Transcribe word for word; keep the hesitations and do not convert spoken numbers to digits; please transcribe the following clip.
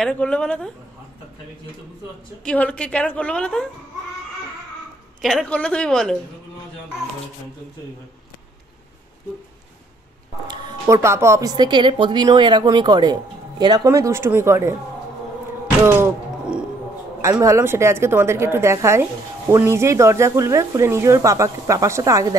কেন করলো বলো তো? কি হলো, কি কেন করলো বলো তো? কেন করলো তুমি বলো? ওর পাপা অফিস থেকে এলে প্রতিদিন ও এরকমই করে, এরকমই দুষ্টুমি করে। তো আমি ভাবলাম সেটা আজকে তোমাদেরকে একটু দেখাই। ও নিজেই দরজা খুলবে, খুলে নিজে ওর পাপা পাপার সাথে আগে।